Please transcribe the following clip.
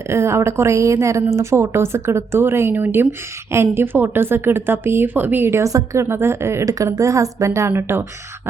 അവിടെ കുറേ നേരം നിന്ന് ഫോട്ടോസൊക്കെ എടുത്തു. റെയിനുവിന്റെയും എന്റെയും ഫോട്ടോസൊക്കെ എടുത്തു. അപ്പോൾ ഈ വീഡിയോസൊക്കെ എടുക്കുന്നത് ഹസ്ബൻഡാണ് കേട്ടോ.